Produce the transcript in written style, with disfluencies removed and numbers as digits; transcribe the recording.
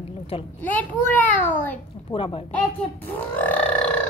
लो चलो। नहीं पूरा और पूरा भर दो। ऐसे।